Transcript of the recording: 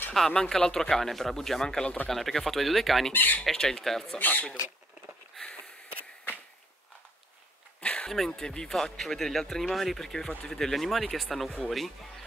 Ah, manca l'altro cane, però bugia, manca l'altro cane perché ho fatto vedere due cani e c'è il terzo. Ah, qui devo... Ovviamente vi faccio vedere gli altri animali perché vi ho fatto vedere gli animali che stanno fuori.